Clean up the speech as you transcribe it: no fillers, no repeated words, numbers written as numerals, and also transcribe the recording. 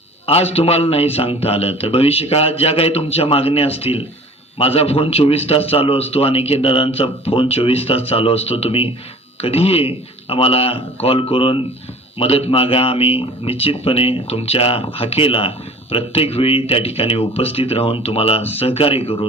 आज तुम्हाला नाही सांगता आलं तर भविष्यकाळात ज्या काही तुमच्या मागण्या असतील, माझा फोन 24 तास चालू असतो, अनिकेत दादांचा फोन 24 तास चालू असतो. तुम्ही कधीही आम्हाला कॉल करून मदत मागा, आम्ही निश्चितपणे तुमच्या हाकेला प्रत्येक वेळी त्या ठिकाणी उपस्थित राहून तुम्हाला सहकार्य करू.